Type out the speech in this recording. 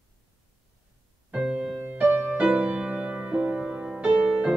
(no speech)